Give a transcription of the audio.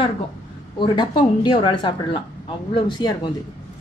இருக்கும். ஒரு டப்பா உண்டியாக ஒரு ஆள் சாப்பிட்றலாம், அவ்வளோ ருசியாக இருக்கும் அது.